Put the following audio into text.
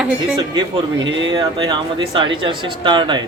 हे सगळे फॉर्मिंग, हे आता ह्यामध्ये 450 स्टार्ट आहे.